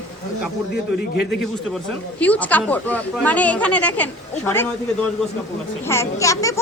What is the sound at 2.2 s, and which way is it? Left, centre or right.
Speech, centre.